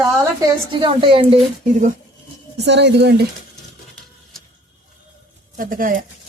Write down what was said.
చాలా టేస్టీగా ఉంటాయండి. ఇదిగో చూసారా, ఇదిగోండి పెద్దకాయ.